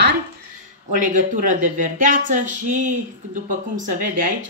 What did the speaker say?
O legătură de verdeață și, după cum se vede aici,